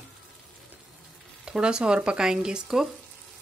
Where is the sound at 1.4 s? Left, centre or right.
Centre.